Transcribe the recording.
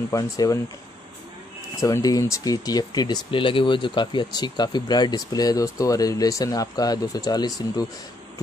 1.7 70 inch की TFT display लगे हुए, जो काफ़ी अच्छी, काफ़ी ब्राइट डिस्प्ले है दोस्तों। और रेजुलेशन आपका है 240 ×